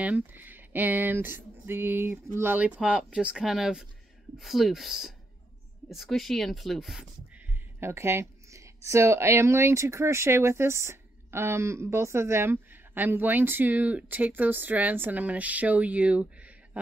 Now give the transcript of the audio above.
And the lollipop just kind of floofs. It's squishy and floof. Okay, so I am going to crochet with this, both of them. I'm going to take those strands and I'm going to show you.